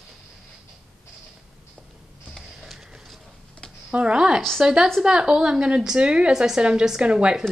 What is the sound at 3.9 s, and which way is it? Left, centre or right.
A woman's voice, right.